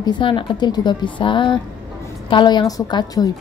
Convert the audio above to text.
Bisa, anak kecil juga bisa. Kalau yang suka Joy.